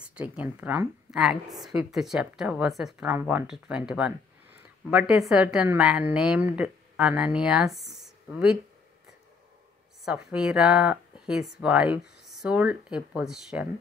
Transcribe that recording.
Taken from Acts 5th chapter, verses from 1 to 21. But a certain man named Ananias, with Sapphira his wife, sold a possession.